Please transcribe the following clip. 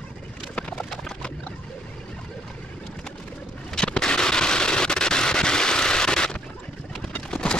(no speech)